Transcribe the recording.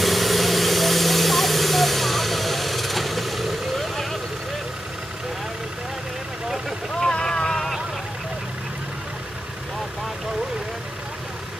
Bare gå ud igen.